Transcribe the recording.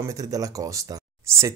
Dalla costa.